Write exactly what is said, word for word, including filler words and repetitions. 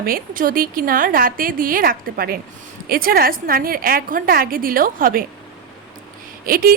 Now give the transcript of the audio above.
যদি কিনা রাতে দিয়ে রাখতে পারেন। এছাড়া স্নানের এক ঘন্টা আগে দিলেও হবে। এটি।